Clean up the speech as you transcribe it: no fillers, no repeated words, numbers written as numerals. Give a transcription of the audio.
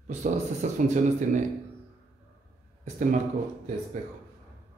Pues todas estas funciones tiene este marco de espejo.